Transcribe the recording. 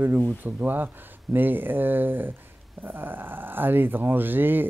Le mouton noir, mais à l'étranger.